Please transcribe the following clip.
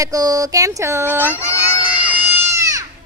બાળકો, કેમ છો?